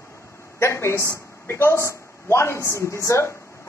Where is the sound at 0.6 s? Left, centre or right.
Left.